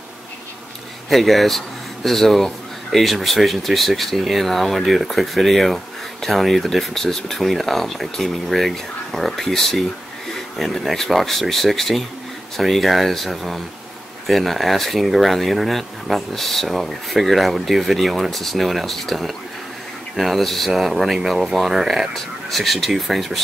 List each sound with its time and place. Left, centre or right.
1.1 s speech: centre
22.1 s speech: centre